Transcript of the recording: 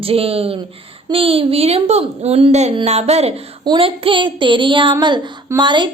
நீ விரும்பும் உந்த நபர் உனக்கு தெரியாமல் மறை.